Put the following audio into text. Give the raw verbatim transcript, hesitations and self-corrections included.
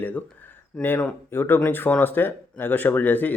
లేదు. నేను యూట్యూబ్ నుంచి ఫోన్ వస్తే నెగోషియబుల్ చేసి.